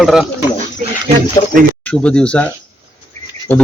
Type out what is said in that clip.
ಶುಭ ದಿವಸ. ಒಂದು.